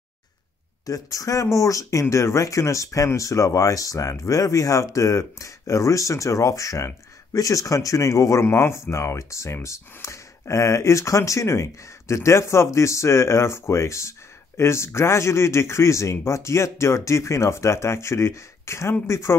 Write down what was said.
The tremors in the Reykjanes Peninsula of Iceland, where we have the recent eruption, which is continuing over a month now, it seems, is continuing. The depth of these earthquakes is gradually decreasing, but yet they are deep enough that actually can be